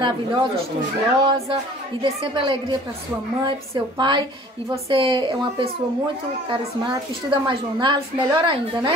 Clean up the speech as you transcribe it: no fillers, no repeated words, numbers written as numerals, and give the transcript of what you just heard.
Maravilhosa, estudiosa, e dê sempre alegria para sua mãe, para seu pai. E você é uma pessoa muito carismática, estuda mais jornais, melhor ainda, né?